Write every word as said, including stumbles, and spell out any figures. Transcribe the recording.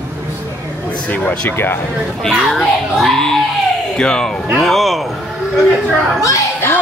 Let's see what you got. Here we go. Whoa.